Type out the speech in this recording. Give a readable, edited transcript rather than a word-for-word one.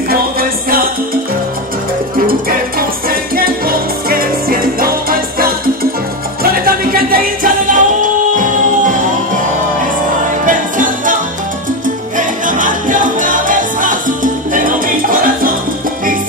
Lobo está. Juguemos en el bosque si el lobo está. ¿Dónde está mi gente hincha de la U? Estoy pensando en amarte una vez más, pero mi corazón dice.